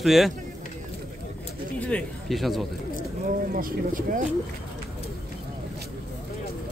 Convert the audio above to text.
Kosztuje? 50 zł. No, masz chwileczkę.